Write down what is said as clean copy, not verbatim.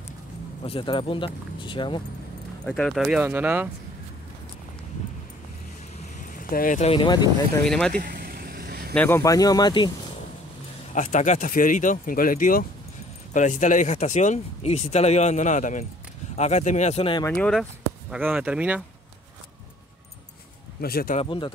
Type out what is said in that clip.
Vamos hasta la punta, si llegamos. Ahí está la otra vía abandonada. Ahí detrás viene Mati, ahí detrás viene Mati. Me acompañó Mati hasta acá, hasta Fiorito, en colectivo, para visitar la vieja estación y visitar la vía abandonada también. Acá termina la zona de maniobras, acá donde termina. No llega hasta la punta.